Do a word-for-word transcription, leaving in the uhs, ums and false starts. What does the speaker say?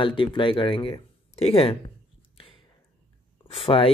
Multiply करेंगे, ठीक है। फाइव।